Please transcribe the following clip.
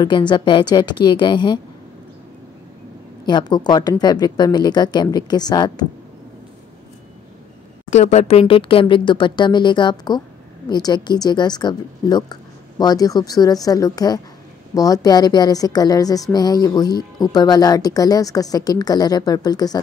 Organza patch add किए गए हैं। ये आपको कॉटन फैब्रिक पर मिलेगा कैमरिक के साथ। इसके ऊपर प्रिंटेड कैमरिक दुपट्टा मिलेगा आपको। ये चेक कीजिएगा इसका लुक, बहुत ही खूबसूरत सा लुक है। बहुत प्यारे प्यारे से कलर्स इसमें हैं। ये वही ऊपर वाला आर्टिकल है, उसका सेकंड कलर है पर्पल के साथ।